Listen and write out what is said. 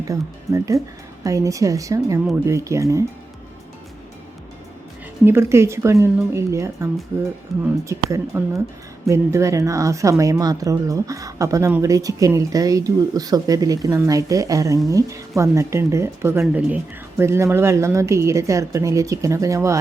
കേട്ടോ. എന്നിട്ട് അതിന് ശേഷം ഞാൻ മൂടി വയ്ക്കുകയാണ്. ഇനി പ്രത്യേകിച്ച് പണിയൊന്നും ഇല്ല. നമുക്ക് ചിക്കൻ ഒന്ന് വെന്ത് വരണം, ആ സമയം മാത്രമേ ഉള്ളൂ. അപ്പോൾ നമ്മുടെ ഈ ചിക്കനിലത്തെ ഈ ജ്യൂസൊക്കെ ഇതിലേക്ക് നന്നായിട്ട് ഇറങ്ങി വന്നിട്ടുണ്ട്. ഇപ്പോൾ കണ്ടില്ലേ? അപ്പോൾ ഇതിൽ നമ്മൾ വെള്ളമൊന്നും തീരെ ചേർക്കണില്ല. ചിക്കനൊക്കെ ഞാൻ